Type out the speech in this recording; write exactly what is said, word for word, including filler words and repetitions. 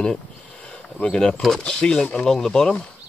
In it. And we're going to put sealant along the bottom.